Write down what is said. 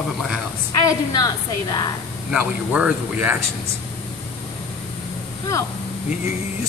At my house. I do not say that. Not with your words, but with your actions. How? You